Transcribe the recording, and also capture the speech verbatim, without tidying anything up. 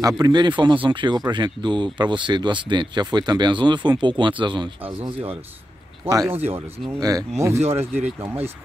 A primeira informação que chegou pra gente, do, pra você, do acidente, já foi também às onze ou foi um pouco antes das onze? Às onze horas. Quase Ah, onze horas. Não, é. onze horas direito não, mas